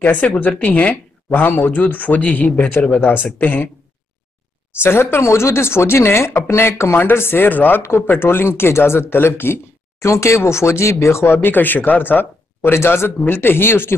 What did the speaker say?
कैसे गुजरती हैं, वहां मौजूद फौजी ही बेहतर बता सकते हैं। सरहद पर मौजूद इस फौजी ने अपने कमांडर से रात को पेट्रोलिंग की इजाज़त तलब की, क्योंकि वो फौजी बेख्वाबी का शिकार था और इजाज़त मिलते ही उसकी।